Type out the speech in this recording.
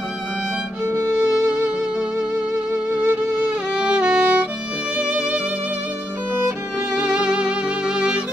(no speech)